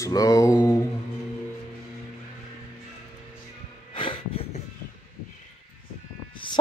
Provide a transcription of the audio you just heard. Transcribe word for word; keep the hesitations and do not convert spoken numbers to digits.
Slow.